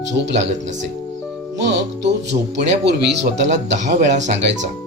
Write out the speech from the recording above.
झोप लागत नसे. मग तो झोपण्यापूर्वी स्वतःला 10 वेळा सांगायचा.